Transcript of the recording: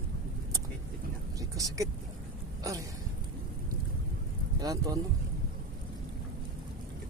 Rico, sakit. Aray. Kailangan to ano?